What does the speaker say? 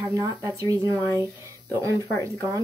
Have not. That's the reason why the orange part is gone.